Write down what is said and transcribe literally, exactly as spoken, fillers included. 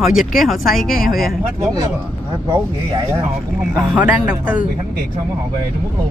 Họ dịch cái họ xây cái họ Cũng hết vốn luôn. Hết vốn kiểu vậy á. Họ cũng không còn, Họ đang đầu tư. Bị Khánh Kiệt xong họ về Trung Quốc luôn.